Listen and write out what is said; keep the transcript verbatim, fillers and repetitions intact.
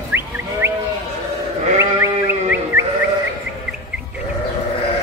(no speech)